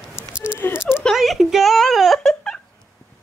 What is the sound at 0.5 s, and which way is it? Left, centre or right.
Speech, left.